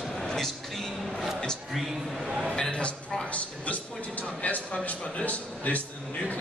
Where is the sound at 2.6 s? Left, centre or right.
Left.